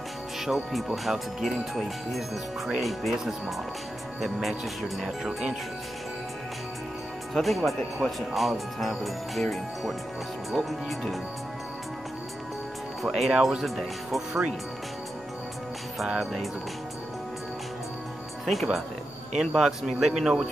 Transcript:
Show people how to get into a business, create a business model that matches your natural interests. So I think about that question all of the time because it's a very important question. What would you do for 8 hours a day for free, 5 days a week? Think about that. Inbox me. Let me know what